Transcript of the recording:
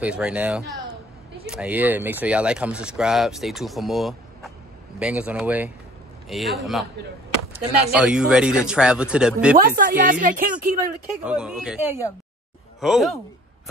Place right now. And yeah, make sure y'all like, comment, subscribe. Stay tuned for more bangers on the way. And yeah, I'm out. Are you ready to travel to the Biff? What's up, y'all? Keep kick with me and your Ho.